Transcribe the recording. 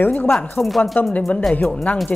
Nếu như các bạn không quan tâm đến vấn đề hiệu năng trên.